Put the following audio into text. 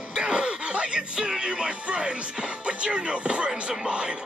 I considered you my friends, but you're no friends of mine.